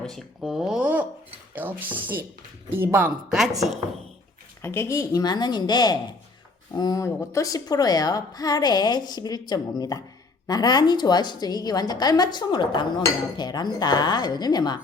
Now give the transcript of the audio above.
59, 62번까지. 가격이 2만원인데 요것도 10%예요. 8에 11.5입니다. 나란히 좋아하시죠? 이게 완전 깔맞춤으로 딱 놓으면 베란다. 요즘에 막.